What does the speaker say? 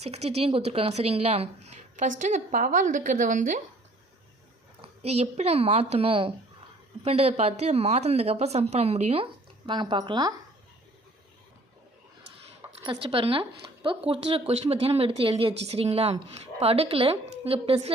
63ன்னு கொடுத்துருக்காங்க, சரிங்களா? ஃபஸ்ட்டு இந்த பவர் இருக்கிறத வந்து இதை எப்படி நம்ம மாற்றணும் அப்படின்றத பார்த்து இதை மாற்றினதுக்கப்புறம் சம் பண்ண முடியும். வாங்க பார்க்கலாம். ஃபஸ்ட்டு பாருங்கள், இப்போ கொடுத்துருக்க கொஷின் பார்த்தீங்கன்னா நம்ம எடுத்து எழுதியாச்சு, சரிங்களா? இப்போ அடுக்கில் இங்கே ப்ளஸில்.